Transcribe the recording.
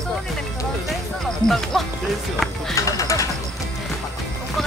수훈이는 그런 센스는 없다고. 센스가 없어. 오빠가.